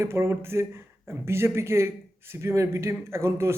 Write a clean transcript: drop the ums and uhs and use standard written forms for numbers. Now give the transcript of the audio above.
পরবর্তীতে বিজেপিকে সিপিএমের বি টিম, এখন তো।